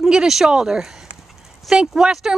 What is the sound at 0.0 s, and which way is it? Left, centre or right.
Speech, centre.